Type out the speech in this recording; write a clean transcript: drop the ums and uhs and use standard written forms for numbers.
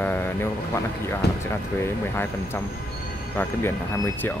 Nếu các bạn đăng ký ở Hà Nội sẽ là thuế 12% và cái biển là 20 triệu.